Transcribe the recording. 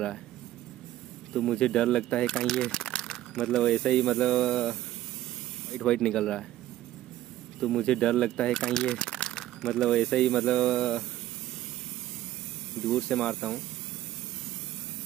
रहा है। तो मुझे डर लगता है कहीं ये मतलब ऐसा ही मतलब वाइट वाइट निकल रहा है, तो मुझे डर लगता है कहीं ये मतलब ऐसा ही मतलब दूर से मारता हूँ।